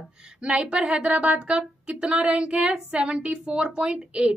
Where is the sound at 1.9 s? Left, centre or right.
Centre.